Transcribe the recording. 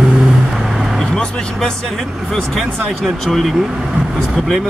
Ich muss mich ein bisschen hinten fürs Kennzeichen entschuldigen. Das Problem